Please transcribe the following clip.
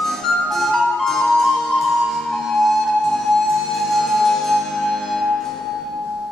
(no speech)